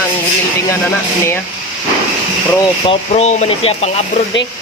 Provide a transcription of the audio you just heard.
Ang weldingan ana niya. Pro man siya pang abroad eh.